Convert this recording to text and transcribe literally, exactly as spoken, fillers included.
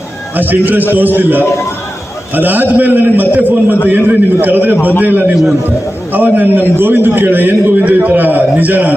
ಅಷ್ಟು ಇಂಟ್ರೆಸ್ಟ್ ತೋರಿಸ್ಲಿಲ್ಲ. ಅದಾದ್ಮೇಲೆ ನನಗೆ ಮತ್ತೆ ಫೋನ್ ಬಂತು, ಏನ್ರಿ ನಿಮ್ಗೆ ಕರೆದ್ರೆ ಬಂದೇ ಇಲ್ಲ ನೀವು ಅಂತ. ಅವಾಗ ನಾನು ನಮ್ಮ ಗೋವಿಂದು ಕೇಳಿದೆ, ಏನ್ ಗೋವಿಂದು, ಈ ತರ ನಿಜನಾ?